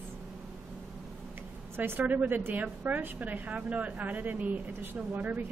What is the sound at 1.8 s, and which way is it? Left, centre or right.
A woman's voice, right.